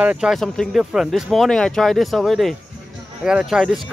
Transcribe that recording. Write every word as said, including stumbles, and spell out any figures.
Gotta try something different. This morning I tried this already. I gotta try this.